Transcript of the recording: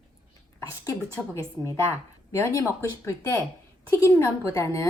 맛있게 무쳐 보겠습니다. 면이 먹고 싶을 때 튀김 면보다는